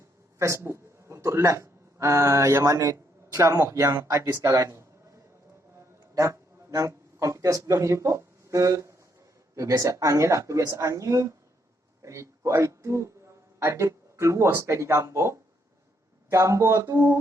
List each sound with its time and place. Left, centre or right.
0.3 s speech: right
4.4 s a sound: right
6.1 s a man's voice: right